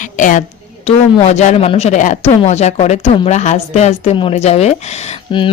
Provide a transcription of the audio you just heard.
এত মজার মানুষ আর এত মজা করে, তোমরা হাসতে হাসতে মরে যাবে।